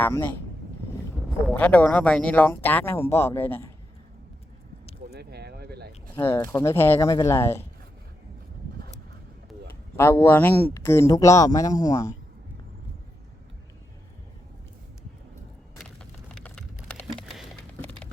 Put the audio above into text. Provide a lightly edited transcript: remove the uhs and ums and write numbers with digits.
นี่ โหถ้าโดนเข้าไปนี่ร้องจากนะผมบอกเลยเนี่ย คนไม่แพ้ก็ไม่เป็นไร เออคนไม่แพ้ก็ไม่เป็นไร ปลาวัวแม่งกลืนทุกรอบไม่ต้องห่วง